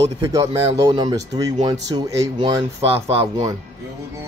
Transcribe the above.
To pick up, man, load number is 31281551.